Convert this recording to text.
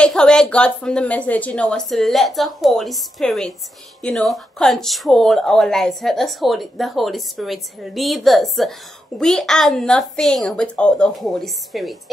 Takeaway I got from the message, you know, was to let the Holy Spirit, you know, control our lives. Let the Holy Spirit lead us. We are nothing without the Holy Spirit.